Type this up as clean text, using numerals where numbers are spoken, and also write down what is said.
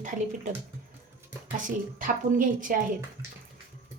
थालीपीठं अशी थापून घ्यायची आहेत.